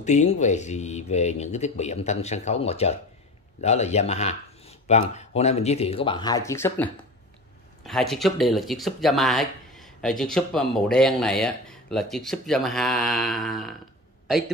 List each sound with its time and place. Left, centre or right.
0.0 s speech: left; by 13.7 s centre